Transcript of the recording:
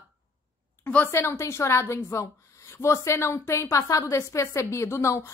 Você não tem chorado em vão. Você não tem passado despercebido, não.